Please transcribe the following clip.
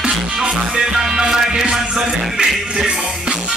No Babylon no like him and so them beat him up.